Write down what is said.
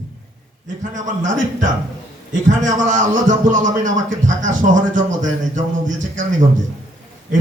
এখানে আমার নারীর টান, এখানে আমার আল্লাহ রাব্বুল আলামিন আমাকে ঢাকা শহরে জন্ম দেয় নাই, জন্ম দিয়েছে কেরানীগঞ্জে।